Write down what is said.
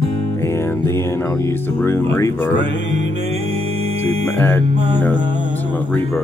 And then I'll use the room reverb to add, you know, some reverb.